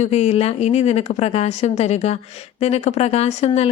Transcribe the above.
ഇനി നിനക്ക് പ്രകാശം തരുക. നിനക്ക് പ്രകാശം.